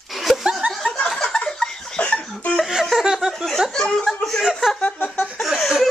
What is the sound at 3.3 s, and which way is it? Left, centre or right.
Laughter, centre.